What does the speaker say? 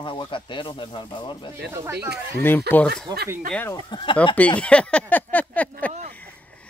Aguacateros del Salvador, Beto. No importa. Sos pinguero. Sos pinguero. No.